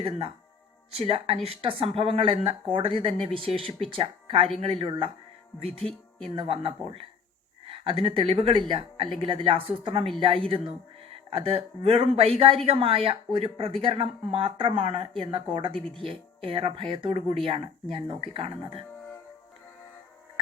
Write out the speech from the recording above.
ചില അനിഷ്ട സംഭവങ്ങളെന്ന് കോടതി തന്നെ വിശേഷിപ്പിച്ച കാര്യങ്ങളിലുള്ള വിധി ഇന്ന് വന്നപ്പോൾ അതിന് തെളിവുകളില്ല, അല്ലെങ്കിൽ അതിൽ ആസൂത്രണമില്ലായിരുന്നു, അത് വെറും വൈകാരികമായ ഒരു പ്രതികരണം മാത്രമാണ് എന്ന കോടതി വിധിയെ ഏറെ ഭയത്തോടു കൂടിയാണ് ഞാൻ നോക്കിക്കാണുന്നത്.